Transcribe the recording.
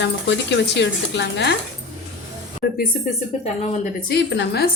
நம்ம கொதிக்க வச்சு எடுத்துக்கலாங்க. ஒரு பிசு பிசுப்பு தன்மை வந்துடுச்சு. இப்போ நம்ம